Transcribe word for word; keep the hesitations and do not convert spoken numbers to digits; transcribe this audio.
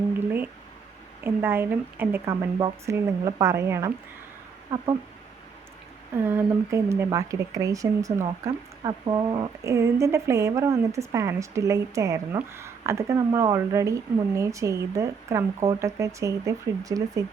എന്തായാലും എന്റെ കമൻറ്റ് ബോക്സിൽ നിങ്ങൾ പറയണം. അപ്പം നമുക്ക് ഇതിന്റെ ബാക്കി ഡെക്കറേഷൻസ് നോക്കാം. അപ്പോൾ ഇതിന്റെ ഫ്ലേവർ വന്നിട്ട് സ്പാനിഷ് ഡിലൈറ്റ് ആയിരുന്നു. അതൊക്കെ നമ്മൾ ഓൾറെഡി മുന്നേ ചെയ്ത് ക്രം കോട്ടൊക്കെ ചെയ്ത് ഫ്രിഡ്ജിൽ സെറ്റ്.